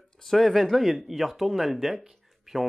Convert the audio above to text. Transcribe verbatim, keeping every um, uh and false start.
Ce event-là, il, il retourne dans le deck, puis on